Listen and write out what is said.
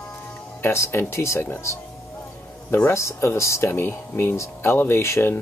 S and T segments. The rest of the STEMI means elevation.